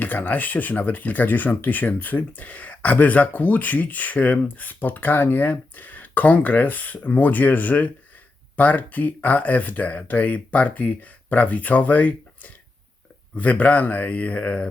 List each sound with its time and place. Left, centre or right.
0.0 s speech: left